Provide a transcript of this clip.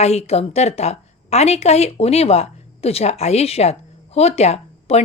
काही कमतरता आणि काही उणीवा तुझ्या आयुष्यात होत्या, पण.